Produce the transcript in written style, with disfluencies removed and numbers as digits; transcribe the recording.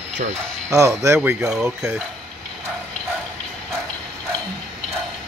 Charge. Oh, there we go. Okay.